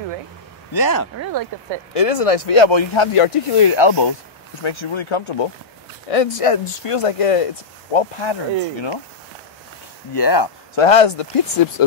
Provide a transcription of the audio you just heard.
Right? Yeah. I really like the fit. It is a nice fit. Yeah, well, you have the articulated elbows, which makes you really comfortable. And it just feels like it's well patterned, you know? Yeah. So it has the pit slips.